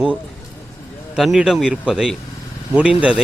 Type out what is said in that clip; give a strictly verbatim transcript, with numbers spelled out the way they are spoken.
தன்னிடம் இருப்பதை முடிந்ததை.